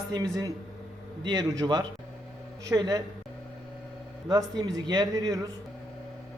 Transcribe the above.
Lastiğimizin diğer ucu var. Şöyle lastiğimizi gerdiriyoruz.